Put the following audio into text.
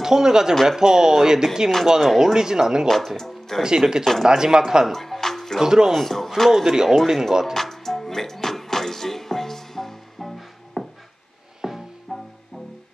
톤을 가진 래퍼의 느낌과는 어울리진 않는 것 같아. 확실히 이렇게 좀 나지막한 부드러운 flow들이 어울리는 것 같아. Make you crazy.